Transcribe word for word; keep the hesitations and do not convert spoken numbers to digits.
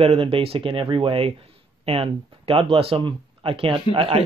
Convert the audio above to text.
Better than BASIC in every way, and God bless them. I can't. I, I,